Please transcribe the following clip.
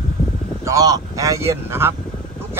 จอแอร์เย็นนะครับ ทุก